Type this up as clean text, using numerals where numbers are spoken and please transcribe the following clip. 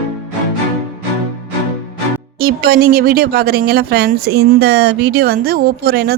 இப்போ நீங்கள் வீடியோ பார்க்குறீங்களா ஃப்ரெண்ட்ஸ், இந்த வீடியோ வந்து ஓப்போ ரெனோ.